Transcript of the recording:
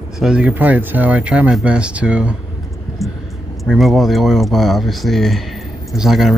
So as you can probably tell, I try my best to remove all the oil, but obviously it's not going to.